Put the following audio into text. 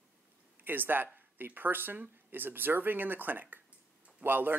is that the person is observing in the clinic while learning.